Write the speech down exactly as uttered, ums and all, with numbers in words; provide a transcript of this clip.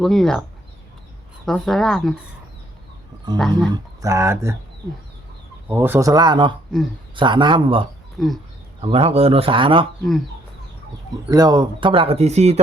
ศูนย์แล้วสอสลานะ อืมสาเด้อโอ้โซซาร่าเนาะ อืม สาน้ำบ่ อืม มันเฮาก็เอิ้นว่าสาเนาะ อืม แล้วธรรมดาก็ที่สี่